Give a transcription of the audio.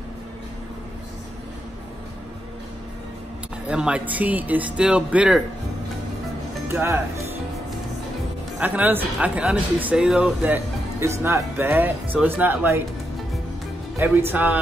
And my tea is still bitter. Gosh. I can honestly say though that it's not bad. So it's not like every time.